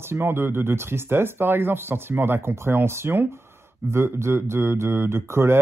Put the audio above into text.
Sentiment de tristesse, par exemple, ce sentiment d'incompréhension, de colère.